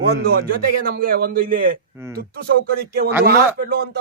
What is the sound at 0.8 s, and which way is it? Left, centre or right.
Speech, right.